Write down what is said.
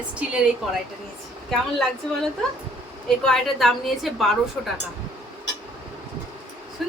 স্টিলের এই কড়াইটা নিয়েছি। কেমন লাগছে বলো তো? এই কড়াইটার দাম নিয়েছে 1200 টাকা।